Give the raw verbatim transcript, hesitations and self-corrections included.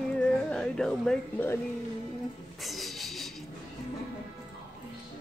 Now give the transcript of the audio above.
I don't make money.